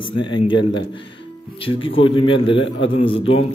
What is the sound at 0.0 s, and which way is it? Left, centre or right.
A man's voice, centre.